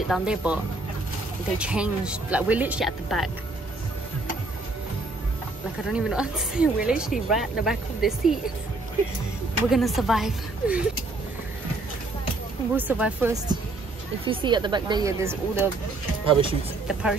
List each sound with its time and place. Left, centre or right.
0.1 s speech: centre
1.6 s speech: centre
5.9 s speech: centre
9.7 s speech: centre
12.7 s speech: centre